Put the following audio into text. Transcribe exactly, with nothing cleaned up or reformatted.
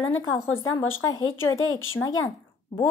Sholini kolxozdan boshqa hech joyda ekishmagan. Bu.